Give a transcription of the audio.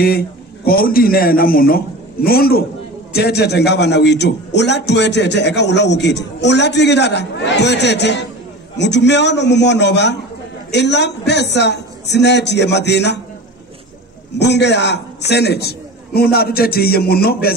Kwoou ndineena mũno, nũndũ tetete ngavana witũ, ũla tũetete, eka ũla ũkĩte. Ũla twĩkĩte ata? Tũetete. Mũtumĩa ũũ nũmũmwona ũva, ĩla mbesa sinaetie mathĩna, mbunge ya Senate nũnatũteteie mũno mbesa.